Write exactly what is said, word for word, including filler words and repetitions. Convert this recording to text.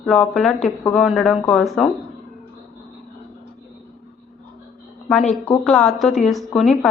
లోపల టిఫ్గా ఉండడం కోసం. మనం ఎక్కువ క్లాత్ తీసుకుని.